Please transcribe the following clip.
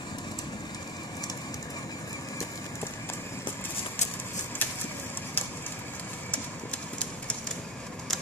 (no speech)